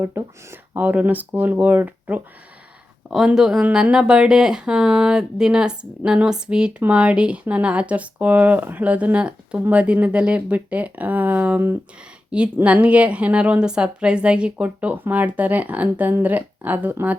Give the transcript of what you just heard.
ಕೊಟ್ಟು ಅವರೂ ಸ್ಕೂಲ್ಗೆ ಹೊರಟ್ರು. ಒಂದು ನನ್ನ ಬರ್ಡೇ ದಿನ ನಾನು ಸ್ವೀಟ್ ಮಾಡಿ ನಾನು ಆಚರಿಸ್ಕೊಳ್ಳೋದನ್ನು ತುಂಬ ದಿನದಲ್ಲೇ ಬಿಟ್ಟೆ. ಈ ನನಗೆ ಏನಾದ್ರು ಒಂದು ಸರ್ಪ್ರೈಸಾಗಿ ಕೊಟ್ಟು ಮಾಡ್ತಾರೆ ಅಂತಂದರೆ ಅದು ಮಾತ್ರ.